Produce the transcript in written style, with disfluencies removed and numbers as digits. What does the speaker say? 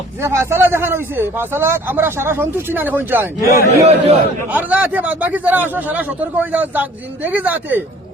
যে ফায়সালা যেখান হইছে, ফায়সালা আমরা সারা সন্তুষ্টি না এখন চাই। আর যাতে বাদ বাকি যারা আসো সারা সতর্ক হয়ে যাও, জিন্দেগি যাতে।